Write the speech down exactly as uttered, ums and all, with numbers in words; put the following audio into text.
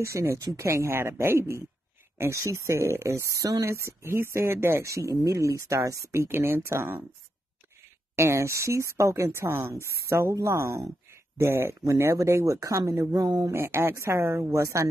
That you can't have a baby. And she said, as soon as he said that, she immediately started speaking in tongues. And she spoke in tongues so long that whenever they would come in the room and ask her what's her